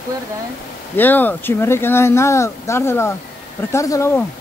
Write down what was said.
Cuerda, ¿eh? Diego, Chimirri que no es nada, dársela, prestársela vos.